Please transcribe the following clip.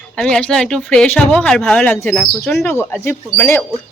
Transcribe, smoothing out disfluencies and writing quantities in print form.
আমি আসলাম একটু ফ্রেশ হবো, আর ভালো লাগছে না প্রচণ্ড আজকে, মানে।